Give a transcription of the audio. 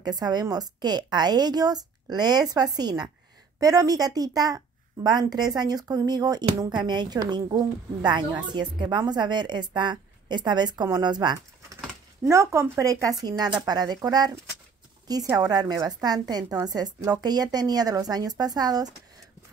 Que sabemos que a ellos les fascina. Pero mi gatita van 3 años conmigo y nunca me ha hecho ningún daño. Así es que vamos a ver esta vez cómo nos va. No compré casi nada para decorar. Quise ahorrarme bastante. Entonces lo que ya tenía de los años pasados.